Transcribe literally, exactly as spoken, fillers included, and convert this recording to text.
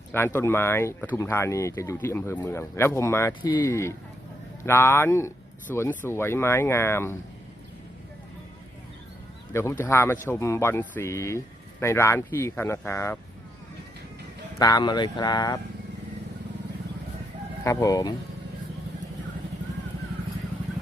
ร้านต้นไม้ปทุมธานีจะอยู่ที่อำเภอเมือง แล้วผมมาที่ ร้านสวนสวยไม้งาม เดี๋ยวผมจะพามาชมบอนสีในร้านพี่เขานะครับ ตามมาเลยครับ ครับผม